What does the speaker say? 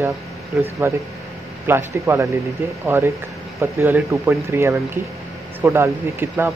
आप। फिर उसके बाद एक प्लास्टिक वाला ले लीजिए और एक पतली वाली 2.3 mm की इसको डाल दीजिए। कितना।